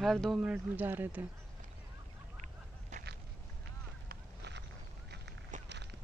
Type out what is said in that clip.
हर 2 minute में जा रहे थे।